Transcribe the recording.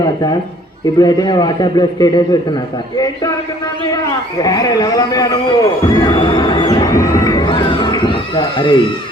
Sir. ఇప్పుడైతే వాట్సాప్లో status పెడుతున్నా సార్. ఏంటో అనుకున్నా అన్నయ్య, వేరే లెవెల్ అన్నయ్య నువ్వు. అరే.